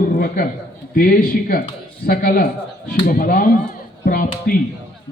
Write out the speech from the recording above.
పూర్వక దేశిక సకల శుభఫలాం ప్రాప్తి.